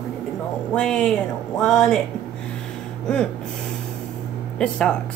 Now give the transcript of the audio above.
Want it to go away. I don't want it. This sucks.